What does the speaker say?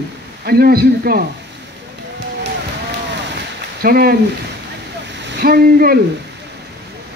안녕하십니까? 저는 한글.